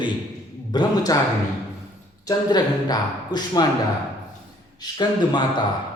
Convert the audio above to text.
Brahmacharini, Chandraghanta, Kushmanda, Skanda Mata.